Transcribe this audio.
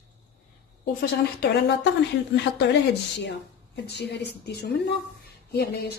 وفاش غنحطو على لاطا غنحطو على هاد الجهة، هاد الجهة اللي سديتو منها هي علاش.